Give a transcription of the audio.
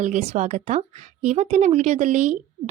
ಗೆ ಸ್ವಾಗತ. ಇವತ್ತಿನ ವಿಡಿಯೋದಲ್ಲಿ.